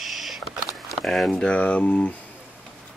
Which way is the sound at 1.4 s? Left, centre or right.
Centre.